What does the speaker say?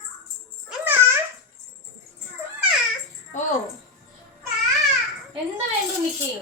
ഓ, എന്താ വേണ്ട ഉണ്ണിക്ക്?